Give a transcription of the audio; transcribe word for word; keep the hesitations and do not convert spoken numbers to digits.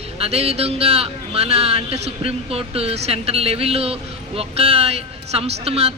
అదేవిధంగా మన అంటే supreme court central level ఒక్క సంస్థ మాత్రం.